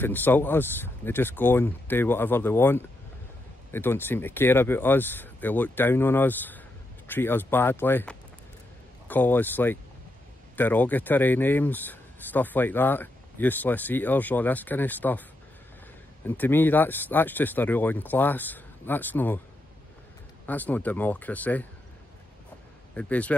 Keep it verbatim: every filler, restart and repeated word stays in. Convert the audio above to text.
Consult us. They just go and do whatever they want. They don't seem to care about us. They look down on us, treat us badly, call us like derogatory names, stuff like that, useless eaters, all this kind of stuff. And to me, that's that's just a ruling class. That's no, that's no democracy. It'd be as well.